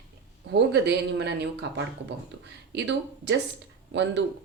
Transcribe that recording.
ಹೋಗದೆ ನಿಮ್ಮನ್ನು ನೀವು ಕಾಪಾಡ್ಕೋಬಹುದು. ಇದು ಜಸ್ಟ್ ಒಂದು.